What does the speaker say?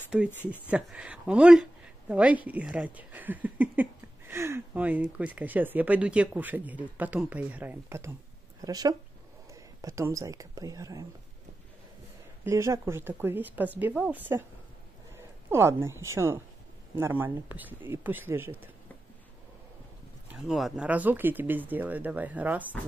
Стоит сесть. Всё. Мамуль, давай играть. Ой, Никуська, сейчас я пойду тебе кушать греть. Потом поиграем, потом. Хорошо? Потом, зайка, поиграем. Лежак уже такой весь позбивался. Ну, ладно, еще нормально, пусть лежит. Ну ладно, разок я тебе сделаю. Давай, раз, два.